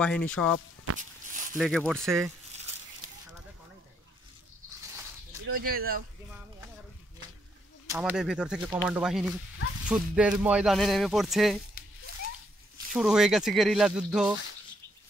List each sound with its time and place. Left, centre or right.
0.0 s speech: centre
0.9 s a sound: right
1.6 s speech: centre
3.0 s a sound: right
5.7 s speech: right
7.9 s speech: centre
12.9 s speech: centre